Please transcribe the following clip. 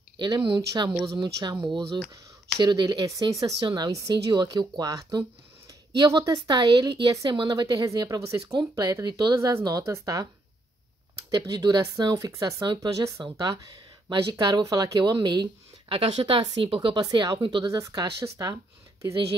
Ele é muito charmoso, muito charmoso. O cheiro dele é sensacional, incendiou aqui o quarto. E eu vou testar ele e essa semana vai ter resenha pra vocês completa de todas as notas, tá? Tempo de duração, fixação e projeção, tá? Mas de cara eu vou falar que eu amei. A caixa tá assim porque eu passei álcool em todas as caixas, tá? Fiz a